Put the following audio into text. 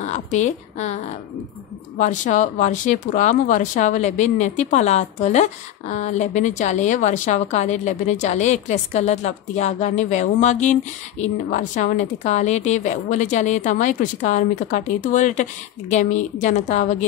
අපේ වර්ෂය පුරාම වර්ෂාව ලැබෙන්නේ නැති පළාත්වල ලැබෙන ජලය, වර්ෂාව කාලයට ලැබෙන ජලය එක් රැස් කරලා තියාගන්නේ වැව් මගින්. වර්ෂාව නැති කාලයට ඒ වැව්වල ජලය තමයි කෘෂිකාර්මික කටයුතු වලට ගැමි ජනතාවගේ.